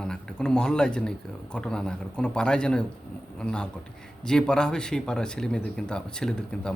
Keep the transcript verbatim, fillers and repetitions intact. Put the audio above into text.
না ঘটে, কোনো মহল্লায় যেন ঘটনা না ঘটে, কোনো পাড়ায় যেন না ঘটে। যে পাড়া হবে সেই পাড়ার ছেলে মেয়েদের কিন্তু, ছেলেদের কিন্তু।